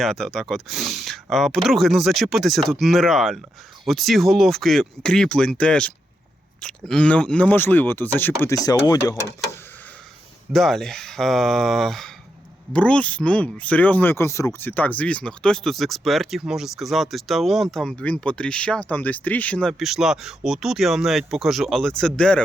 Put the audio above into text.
Отак от. А по-друге, ну, зачепитися тут нереально. Оці головки кріплень теж неможливо тут зачепитися одягом. Далі. Брус, ну, серйозної конструкції. Так, звісно, хтось тут з експертів може сказати, та он там він потріщав, там десь тріщина пішла. Отут я вам навіть покажу, але це дерево.